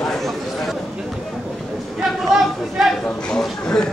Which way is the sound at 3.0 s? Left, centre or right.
Centre.